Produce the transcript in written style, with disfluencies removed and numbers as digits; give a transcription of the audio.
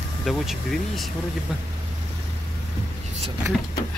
Доводчик двери есть вроде бы. Сейчас открыть.